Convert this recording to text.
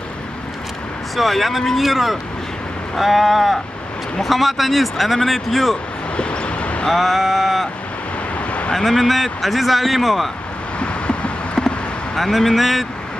Все, я номинирую Мухаммад Анист, I nominate you. I nominate Азиза Алимова. I nominate.